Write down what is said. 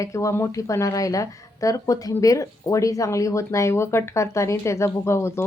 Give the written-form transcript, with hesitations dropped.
किंवा मोठीपणा राहिला तर कोथिंबीर वडी चांगली होत नाही व कट करताना त्याचा भुगा होतो.